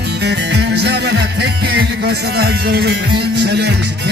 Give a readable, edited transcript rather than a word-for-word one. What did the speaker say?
Rıza Baba tek bir evlilik olsa daha güzel olur mu? Bir söyler misin?